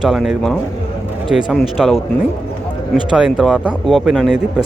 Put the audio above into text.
Install అనేది మనం చేసాం. ఇన్స్టాల్ అవుతుంది. ఇన్స్టాల్ అయిన తర్వాత ఓపెన్ అనేది ప్రెస్.